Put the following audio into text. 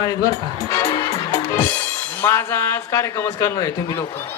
आहेत बरं का. माझा आज कार्यक्रमच करणार आहे तुम्ही लोक.